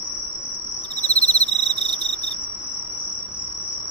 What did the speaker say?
(no speech)